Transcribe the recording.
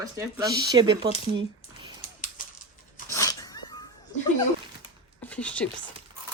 Właśnie plan. Siebie potnij. Fish chips.